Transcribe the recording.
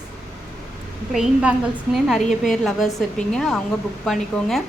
Plain பேங்கிள்ஸ்லேயே நிறைய பேர் lovers இருப்பீங்க, அவங்க புக் பண்ணிக்கோங்க.